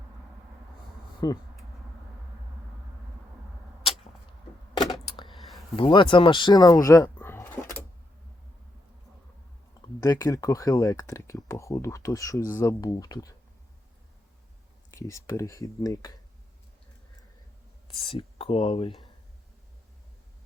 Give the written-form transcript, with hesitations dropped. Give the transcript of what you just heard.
Була ця машина вже декількох електриків. Походу, хтось щось забув тут. Якийсь перехідник цікавий.